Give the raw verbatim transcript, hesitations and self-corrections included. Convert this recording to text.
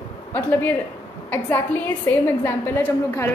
मतलब ये एग्जैक्टली ये सेम एग्जाम्पल है जब हम लोग घर।